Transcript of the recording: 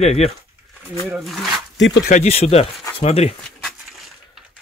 Вверх. Ты подходи сюда, смотри.